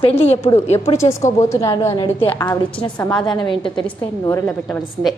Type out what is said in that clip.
పెళ్లి ఎప్పుడు చేసుకోబోతున్నాడు అని అడిగితే ఆవిడిచ్చిన సమాధానం ఏంటో తెలిస్తే నోరెళ్లబెట్టవలసిందే.